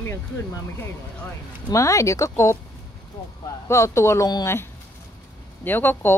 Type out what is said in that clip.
ยังขึ้นมาไม่ใช่เหรออ้อยนะ ไม่เดี๋ยวก็กบ กบอ่ะ ก็เอาตัวลงไง เดี๋ยวก็กบ